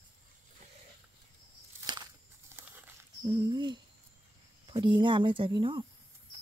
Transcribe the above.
อุ้ย พอดีงามเลยจ้ะพี่น้อง